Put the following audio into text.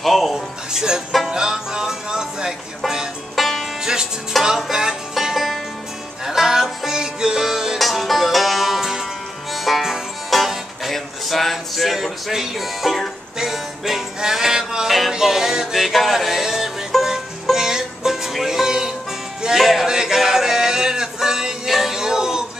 Home. I said, no, no, no, thank you, man. Just a 12-pack of can, and I'll be good to go. And the sign said, what it say? Beer, big, big, and ammo, yeah, they got everything in between. Yeah, they got anything in the old